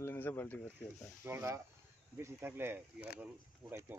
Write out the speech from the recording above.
लेने से बाल्टी भर्ती होता है। জলটা বেশি থাকলে ইয়া জল উড়াইতে।